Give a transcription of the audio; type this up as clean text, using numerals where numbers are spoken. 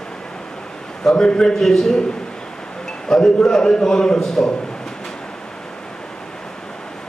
Commitment చేసి అది కూడా అదే తోవలో నడుస్తాం.